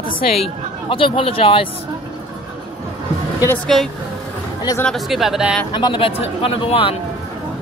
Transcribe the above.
To see. I do apologise. Get a scoop, and there's another scoop over there, and bun number one.